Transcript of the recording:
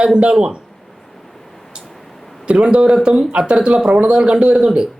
ഗുണ്ടകളുമാണ്. തിരുവനന്തപുരത്തും അത്തരത്തിലുള്ള പ്രവണതകൾ കണ്ടുവരുന്നുണ്ട്.